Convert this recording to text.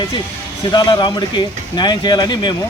సిదాల రాముడికి న్యాయం చేయాలని మేము.